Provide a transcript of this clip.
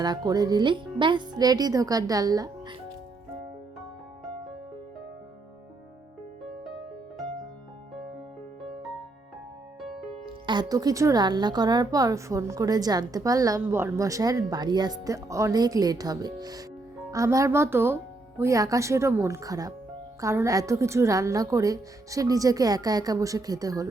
করে নিলেই ব্যাস রেডি ধোকার ডালনা। এত কিছু রান্না করার পর ফোন করে জানতে পারলাম বরমশাইয়ের বাড়ি আসতে অনেক লেট হবে। আমার মতো ওই আকাশেরও মন খারাপ, কারণ এত কিছু রান্না করে সে নিজেকে একা একা বসে খেতে হলো।